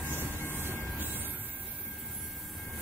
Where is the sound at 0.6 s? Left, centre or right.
Right.